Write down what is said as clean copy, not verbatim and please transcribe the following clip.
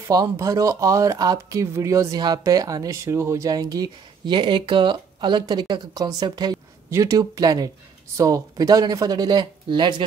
Form भरो और आपकी वीडियोस यहाँ पे आने शुरू हो जाएंगी। ये एक अलग तरीके का कॉन्सेप्ट है YouTube planet. So without any further delay let's get।